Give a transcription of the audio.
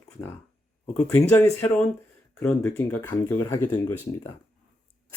그 굉장히 새로운 그런 느낌과 감격을 하게 된 것입니다.